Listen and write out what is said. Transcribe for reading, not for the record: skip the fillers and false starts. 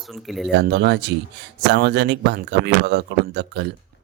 केलेल्या आंदोलनाची सार्वजनिक बांधकाम विभागाकडून दखल.